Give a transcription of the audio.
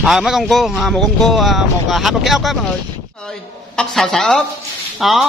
Mấy con cua, một con cua, hai ba cái ốc á mọi người. Ốc xào sả ớt. Đó.